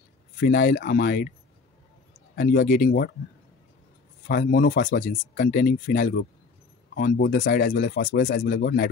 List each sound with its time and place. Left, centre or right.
0.4 s speech: left
2.3 s speech: left
4.3 s speech: left